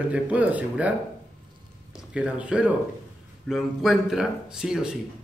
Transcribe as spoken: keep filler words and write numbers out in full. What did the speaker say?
Te puedo asegurar que el anzuelo lo encuentra sí o sí.